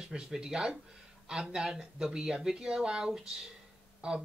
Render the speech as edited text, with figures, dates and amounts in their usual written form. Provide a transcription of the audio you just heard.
Christmas video, and then there'll be a video out on.